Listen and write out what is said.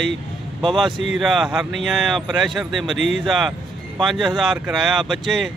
بواسیر آ، ہرنیا آ، pressure دے مریض آ، 5000 کرایہ۔ بچے؟